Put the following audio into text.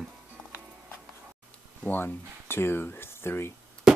1, 2, 3.